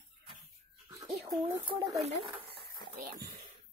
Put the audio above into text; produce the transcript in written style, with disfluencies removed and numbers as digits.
ഈ ഹോളിൽ കൂടെ കണ്ടാൽ അറിയാം.